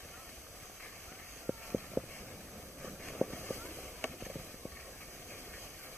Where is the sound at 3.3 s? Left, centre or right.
Left.